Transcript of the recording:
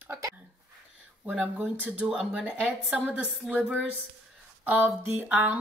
Okay. What I'm going to do, I'm going to add some of the slivers of the